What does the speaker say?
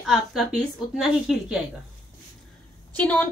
आपका पीस उतना ही खिल के आएगा। चिनोन।